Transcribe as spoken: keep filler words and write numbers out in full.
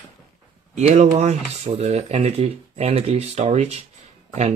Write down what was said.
Yellow one is for the energy energy storage, and.